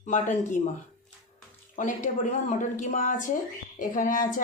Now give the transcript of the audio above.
Mutton কিমা, অনেকটা পরিমাণ mutton কিমা আছে। এখানে আছে।